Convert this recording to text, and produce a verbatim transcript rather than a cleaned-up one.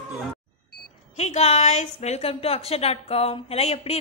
Hey guys, welcome to Aksha dot com. எல்லாம் எப்படி?